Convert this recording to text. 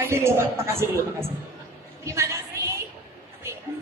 Coba makasih dulu, makasih. Terima kasih.